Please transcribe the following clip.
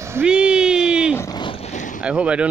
Whee! I hope I don't